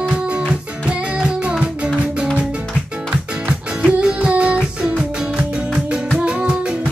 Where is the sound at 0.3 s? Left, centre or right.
Right.